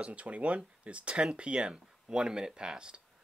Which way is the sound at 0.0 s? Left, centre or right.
Right.